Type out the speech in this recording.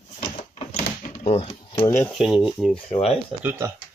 О, туалет ще не відкривається. Тут.